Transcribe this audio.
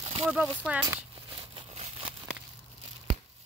More bubble splash.